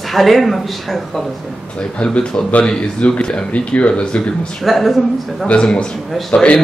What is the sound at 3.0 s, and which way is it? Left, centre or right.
Speech, left.